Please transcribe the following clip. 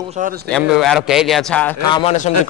Så er det Jamen, er du gal? Jeg tager krammerne, som de.